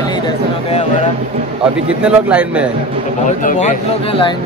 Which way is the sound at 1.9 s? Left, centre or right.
Centre.